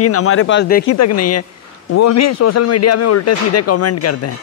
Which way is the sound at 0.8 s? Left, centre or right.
Left.